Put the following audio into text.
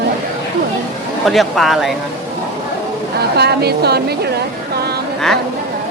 เขาเรียกปลาอะไรฮะ ปลาอเมซอนไม่ใช่เหรอปลา ฮะ